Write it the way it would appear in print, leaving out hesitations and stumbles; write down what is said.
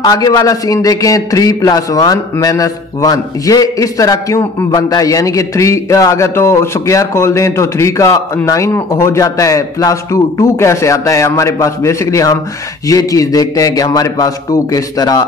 आगे वाला सीन देखें, 3 + 1 - 1, ये इस तरह क्यों बनता है, यानी कि 3 अगर तो स्क्वायर खोल दें तो 3 का 9 हो जाता है, प्लस 2 2 कैसे आता है हमारे पास। बेसिकली हम ये चीज देखते हैं कि हमारे पास 2 किस तरह